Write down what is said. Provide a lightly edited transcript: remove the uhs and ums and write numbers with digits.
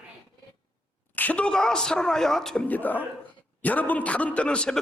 기도가 살아나야 됩니다. 여러분, 다른 때는 새벽